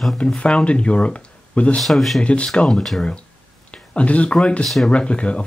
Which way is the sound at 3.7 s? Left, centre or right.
Centre.